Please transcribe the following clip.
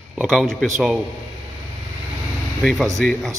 Local onde o pessoal vem fazer a